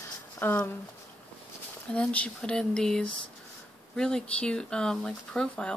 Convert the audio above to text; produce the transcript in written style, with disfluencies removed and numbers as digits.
And then she put in these really cute like profile